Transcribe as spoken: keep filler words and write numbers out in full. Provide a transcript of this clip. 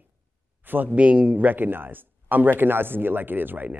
Fuck being recognized. I'm recognizing it like it is right now.